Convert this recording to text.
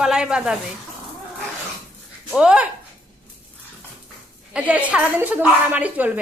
গলায় বাঁধাবে। ও যে সারাদিন শুধু মারামারি চলবে।